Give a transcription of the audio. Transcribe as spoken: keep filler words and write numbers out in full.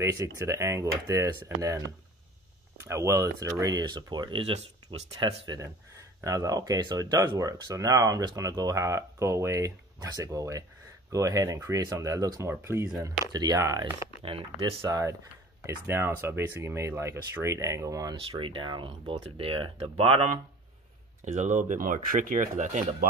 Basic to the angle of this, and then I welded to the radiator support. It just was test fitting, and I was like, okay, so it does work. So now I'm just gonna go how go away. I said go away. Go ahead and create something that looks more pleasing to the eyes. And this side is down, so I basically made like a straight angle one, straight down, bolted there. The bottom is a little bit more trickier because I think the bottom